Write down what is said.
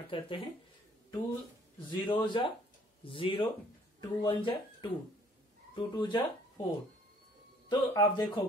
करते हैं। 2 0 जा 0, 2 1 जा 2, 2 2 जा 4। तो आप देखो।